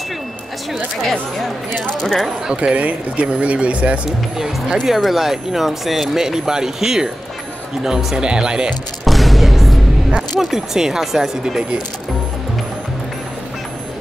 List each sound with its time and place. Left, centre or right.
1.4 s speech: centre
2.5 s speech: right
4.8 s speech: centre
9.0 s music: centre
10.4 s speech: centre